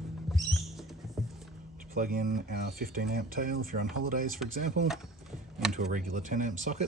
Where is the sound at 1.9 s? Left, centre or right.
Right.